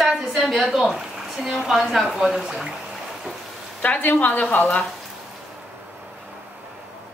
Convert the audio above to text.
下去先别动，轻轻晃一下锅就行，炸金黄就好了。